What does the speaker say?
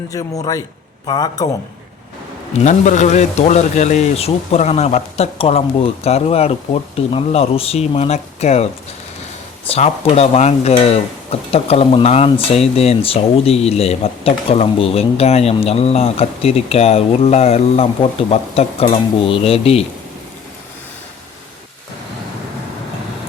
5 முறை பார்க்கவும். நண்பர்களே, தோழர்களே, சூப்பரான வத்தக்குழம்பு கருவாடு போட்டு நல்லா ருசி மணக்க சாப்பிட வாங்க. வத்தக்குழம்பு நான் செய்தேன் சவுதியிலே. வத்தக்குழம்பு வெங்காயம் எல்லாம் கத்திரிக்காய் உருளை எல்லாம் போட்டு வத்தக்குழம்பு ரெடி.